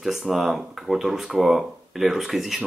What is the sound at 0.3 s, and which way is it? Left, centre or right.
Speech, centre.